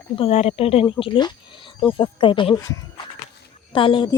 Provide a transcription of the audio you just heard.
ഉപകാരപ്പെടണമെങ്കിൽ subscribe ചെയ്യണം. തലേ.